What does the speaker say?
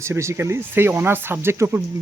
Basically সেই honours সাবজেক্টের উপর।